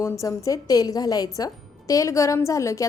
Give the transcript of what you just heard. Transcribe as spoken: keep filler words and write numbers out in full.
दोन चमचे तेल घालायचं. तेल गरम झालं की.